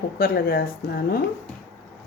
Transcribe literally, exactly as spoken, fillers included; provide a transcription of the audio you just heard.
కుక్కర్లో చేస్తున్నాను.